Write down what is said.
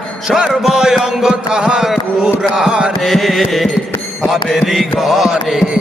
সর্বঙ্গ তাহার পুরারে, ভাবেরি ঘরে।